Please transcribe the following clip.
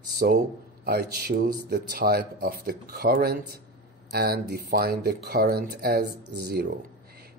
So I choose the type of the current and define the current as 0.